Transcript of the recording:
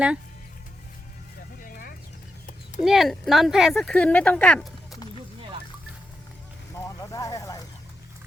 นะ เนี่ยนอนแพสักคืนไม่ต้องกลับ นอนแล้วได้อะไร